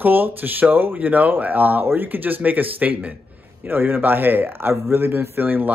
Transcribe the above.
To show, or you could just make a statement, even about, hey, I've really been feeling